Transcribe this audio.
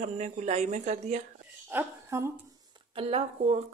हमने गुलाई में कर दिया। अब हम अल्लाह को।